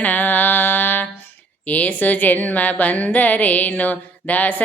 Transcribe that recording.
ಏಸು ಜನ್ಮ ಬಂದರೇನು ದಾಸ.